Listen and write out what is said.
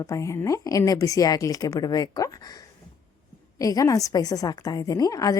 ಎಣ್ಣೆ ಬಿಸಿ ಆಗಲಿಕ್ಕೆ ಬಿಡಬೇಕು. ಈಗ ನಾನು ಸ್ಪೈಸಸ್ ಹಾಕ್ತಾಯಿದ್ದೀನಿ. ಆದರೆ.